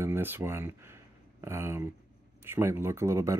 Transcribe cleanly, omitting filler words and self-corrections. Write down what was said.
Than this one, which might look a little better.